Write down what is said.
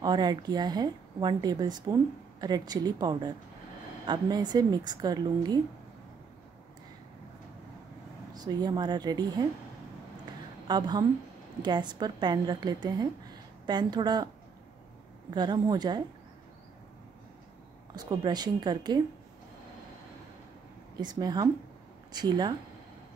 और ऐड किया है 1 tablespoon red chilli powder. अब मैं इसे मिक्स कर लूँगी। सो ये हमारा रेडी है। अब हम गैस पर पैन रख लेते हैं। पैन थोड़ा गर्म हो जाए, उसको ब्रशिंग करके इसमें हम चीला।